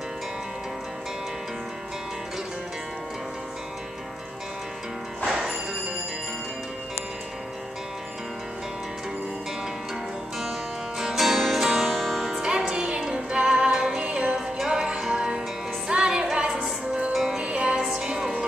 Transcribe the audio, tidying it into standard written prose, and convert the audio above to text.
It's empty in the valley of your heart. The sun, it rises slowly as you